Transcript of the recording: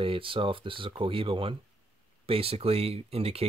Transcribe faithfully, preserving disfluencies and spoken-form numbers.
Itself, this is a Cohiba one. Basically indicates.